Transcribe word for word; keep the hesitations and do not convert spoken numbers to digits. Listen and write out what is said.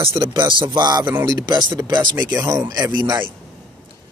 Of the best survive, and only the best of the best make it home every night.